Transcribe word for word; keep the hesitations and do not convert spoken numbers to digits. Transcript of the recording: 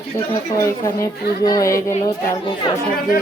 তো দেখো, এখানে পুজো হয়ে গেল, তারপর প্রসাদ দিয়ে।